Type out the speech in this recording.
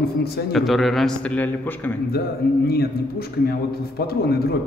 Функционирует. Которые раньше стреляли пушками? Да, нет, не пушками, а вот в патроны дробь.